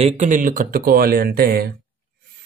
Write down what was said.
రేకుల ఇల్లు కట్టుకోవాలి అంటే.